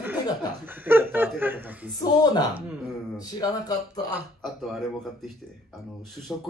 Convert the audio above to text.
手形。手形。手形買ってきて。そうなん。うん。知らなかった。あとあれも買ってきて、主食。